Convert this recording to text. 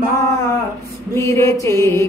विरचे।